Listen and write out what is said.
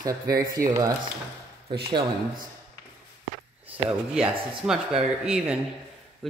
Except very few of us for showings. So yes, it's much better even.